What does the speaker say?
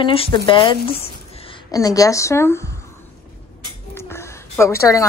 Finish the beds in the guest room, but we're starting on.